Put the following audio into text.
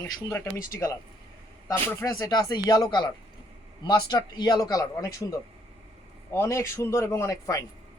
অনেক সুন্দর একটা মিষ্টি কালার। তারপর ফ্রেন্ডস, এটা আছে yellow colour, mustard yellow colour, অনেক সুন্দর, অনেক সুন্দর এবং অনেক ফাইন।